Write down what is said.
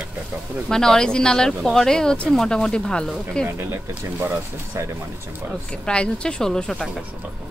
একটা কাপড়, মানে অরিজিনালের পরে হচ্ছে মোটামুটি ভালো। ওকে, ম্যান্ডেল একটা চেম্বার আছে, সাইডে মানি চেম্বার আছে। ওকে, প্রাইস হচ্ছে 1600 টাকা। 1600 টাকা।